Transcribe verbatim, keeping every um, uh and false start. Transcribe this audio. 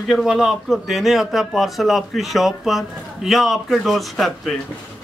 वाला आपको देने आता है पार्सल आपकी शॉप पर या आपके डोर स्टेप पे।